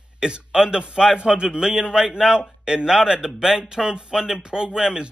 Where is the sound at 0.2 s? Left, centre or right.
Right.